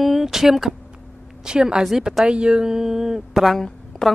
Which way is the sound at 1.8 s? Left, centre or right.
Centre.